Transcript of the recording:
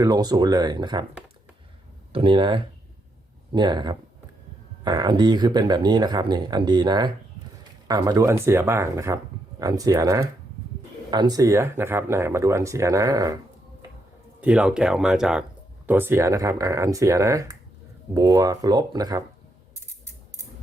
ลงศูนย์เลยนะครับ ตัวนี้นะ เนี่ยครับ อันดีคือเป็นแบบนี้นะครับนี่อันดีนะ มาดูอันเสียบ้างนะครับ อันเสียนะ อันเสียนะครับนะมาดูอันเสียนะ ที่เราแกะออกมาจากตัวเสียนะครับอันเสียนะ บวกลบนะครับ